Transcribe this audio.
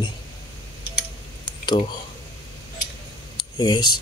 Tuh. Ya guys.